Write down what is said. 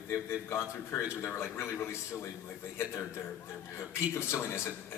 They've gone through periods where they were like really, really silly, like they hit their peak of silliness at